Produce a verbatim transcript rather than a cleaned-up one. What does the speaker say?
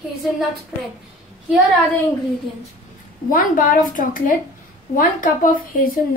Hazelnut spread. Here are the ingredients. one bar of chocolate, one cup of hazelnut.